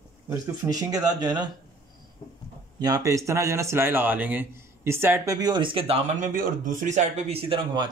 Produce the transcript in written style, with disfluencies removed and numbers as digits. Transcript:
और इसको फिनिशिंग के साथ जो है ना यहाँ पे इस तरह जो है ना सिलाई लगा लेंगे, इस साइड पे भी और इसके दामन में भी और दूसरी साइड पे भी इसी तरह घुमा।